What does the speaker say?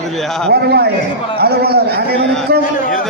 வருவாய் அலுவலர் அனைவருக்கும்.